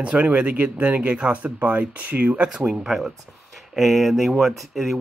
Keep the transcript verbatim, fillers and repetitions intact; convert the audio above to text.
And so anyway, they get then they get accosted by two X-wing pilots, and they want they.